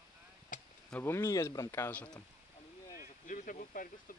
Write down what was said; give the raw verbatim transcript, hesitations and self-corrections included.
Albo mijać bramkarza tam. Gdyby to był Fergus, to